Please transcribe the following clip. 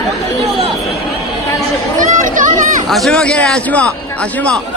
足も蹴れ、足も、足も。